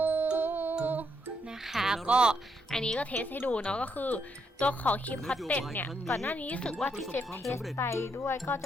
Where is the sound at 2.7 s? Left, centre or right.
Centre.